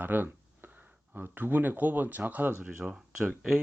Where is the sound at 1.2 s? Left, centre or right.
Right.